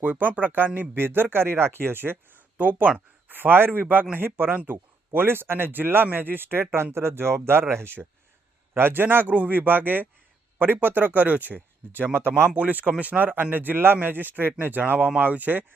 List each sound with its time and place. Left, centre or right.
0.0 s a man's voice: right
8.7 s speech: right
12.5 s speech: right